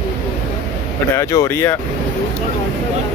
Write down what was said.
Attach हो रही है।